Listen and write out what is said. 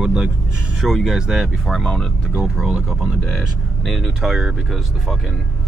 Would like show you guys that before I mounted the GoPro like up on the dash. I need a new tire because the fucking